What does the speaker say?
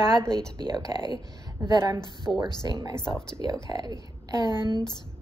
Badly to be okay that I'm forcing myself to be okay. And